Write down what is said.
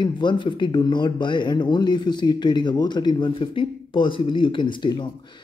150 do not buy, and only if you see it trading above 13,150, possibly you can stay long.